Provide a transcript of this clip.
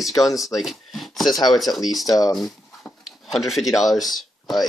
Guns, like, it says how it's at least $150.